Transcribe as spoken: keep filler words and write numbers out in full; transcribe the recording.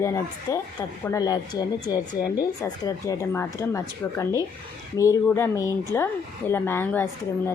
నచ్చితే తప్పకుండా లైక్ చేయండి, షేర్ చేయండి, సబ్స్క్రైబ్ చేయడం మాత్రం మర్చిపోకండి. మీరు కూడా మీ ఇంట్లో ఇలా mango ice cream.